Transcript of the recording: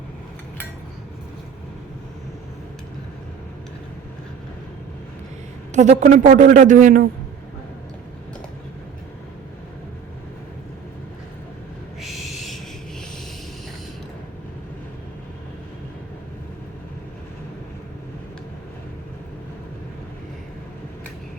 ততক্ষণে পটলটা ধুয়ে নাও।